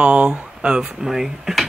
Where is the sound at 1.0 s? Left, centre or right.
Centre.